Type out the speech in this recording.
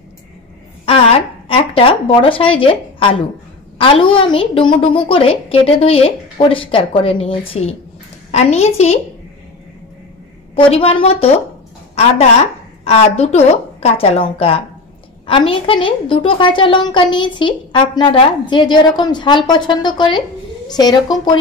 আর একটা বড় সাইজের আলু। আলু আমি ডুমু ডুমু করে কেটে ধুয়ে পরিষ্কার করে নিয়েছি। আর নিয়েছি পরিমাণ মতো আদা আর দুটো কাঁচা লঙ্কা। আমি এখানে দুটো কাঁচা লঙ্কা নিয়েছি, আপনারা যে যেরকম ঝাল পছন্দ করে সেরকম।